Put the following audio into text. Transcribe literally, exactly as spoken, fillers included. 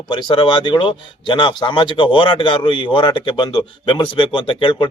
ಪರಿಸರವಾದಿಗಳು, ಜನ, ಸಾಮಾಜಿಕ ಹೋರಾಟಗಾರರು ಈ ಹೋರಾಟಕ್ಕೆ ಬಂದು ಬೆಂಬಲಿಸಬೇಕು ಅಂತ ಕೇಳ್ಕೊಳ್ತೀನಿ.